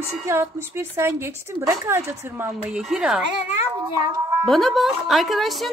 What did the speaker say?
62, 61 sen geçtin. Bırak ağaca tırmanmayı Hira. Anne ne yapacağım? Bana bak arkadaşların.